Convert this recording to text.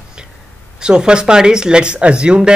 So first part is, let's assume that.